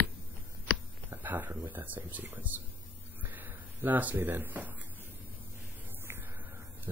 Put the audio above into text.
a pattern with that same sequence. Lastly then,